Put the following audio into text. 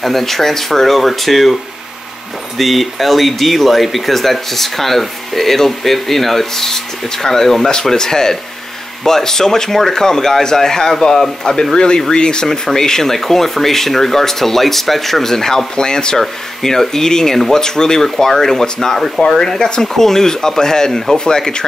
And then transfer it over to the LED light, because that just kind of, it'll mess with its head. But so much more to come, guys. I've been really reading some information, like cool information in regards to light spectrums and how plants are, you know, eating and what's really required and what's not required. And I got some cool news up ahead, and hopefully I could